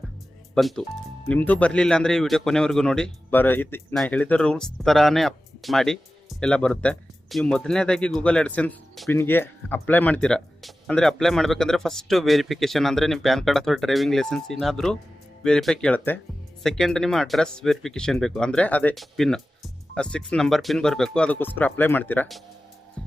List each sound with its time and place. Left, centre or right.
0.5 s speech: centre